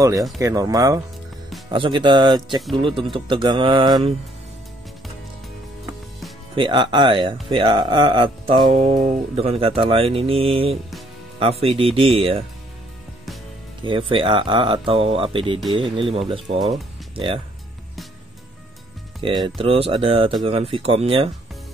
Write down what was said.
Ya. Oke, normal. Langsung kita cek dulu untuk tegangan VAA ya. VAA atau dengan kata lain ini AVDD ya. Oke, VAA atau APDD ini 15 volt ya. Oke, terus ada tegangan Vcom-nya.